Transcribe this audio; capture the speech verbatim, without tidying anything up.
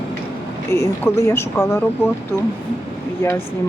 І коли я шукала роботу, я знімала.